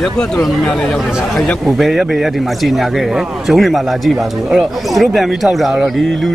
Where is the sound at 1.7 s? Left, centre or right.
Centre.